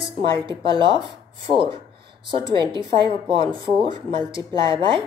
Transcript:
Multiple of 4. So 25 upon 4 multiply by